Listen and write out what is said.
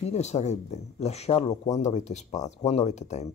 Fine sarebbe lasciarlo quando avete spazio, quando avete tempo.